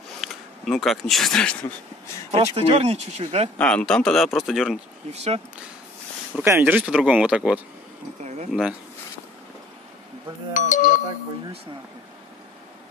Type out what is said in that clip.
Ну как, ничего страшного. Просто дерни чуть-чуть, да? А, ну там тогда просто дернуть. И все? Руками держись по-другому, вот так вот. Вот так, да? Да. Блядь, я так боюсь, нахуй.